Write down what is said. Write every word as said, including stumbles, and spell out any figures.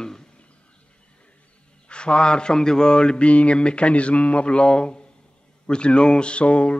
Far from the world being a mechanism of law with no soul.